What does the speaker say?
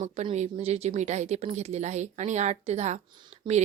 मग पण मी म्हणजे जे मीठ आहे ते पण घेतलेलं आहे आणि 8 ते 10 मिरे.